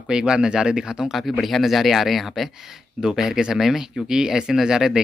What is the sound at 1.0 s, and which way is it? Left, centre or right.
Speech, centre.